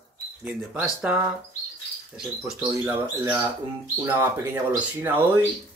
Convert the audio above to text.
Bien de pasta. Les he puesto hoy una pequeña golosina hoy.